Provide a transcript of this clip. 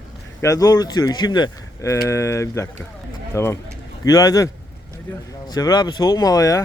Ya doğru söylüyorum. Şimdi bir dakika. Tamam. Günaydın. Sefer abi, soğuk mu hava ya?